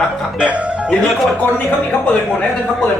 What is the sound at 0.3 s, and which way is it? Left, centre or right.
Speech, centre.